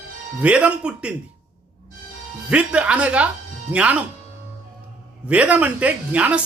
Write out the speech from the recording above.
వేదం పుట్టింది. విద్ అనగా జ్ఞానం. వేదం అంటే జ్ఞాన.